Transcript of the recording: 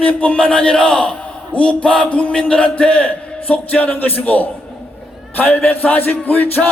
뿐만 아니라 우파 국민들한테 속죄하는 것이고 849일차.